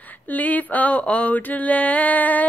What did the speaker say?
Leave out all the